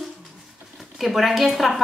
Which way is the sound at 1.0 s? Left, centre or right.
Centre.